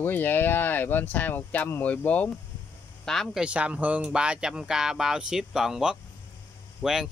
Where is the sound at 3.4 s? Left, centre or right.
Centre.